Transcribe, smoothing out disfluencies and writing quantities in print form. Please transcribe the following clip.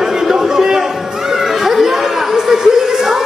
Het leuke is dat jullie dus ook.